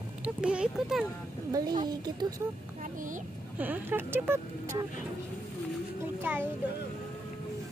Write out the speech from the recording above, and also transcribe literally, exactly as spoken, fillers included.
Sok bieu ikutan beli gitu sok. Tadi. Heeh, sok cepet. Cari dulu.